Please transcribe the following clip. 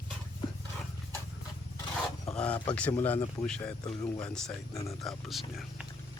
Makapagsimula na po siya. Ito yung one side na natapos niya.